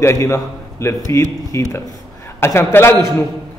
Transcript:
هنا لل feed heater عشان تلاقي شنو؟